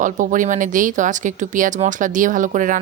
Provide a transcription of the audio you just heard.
অল্প পরিমাণে দেই। তো আজকে একটু পেঁয়াজ মশলা দিয়ে ভালো করে রান্না।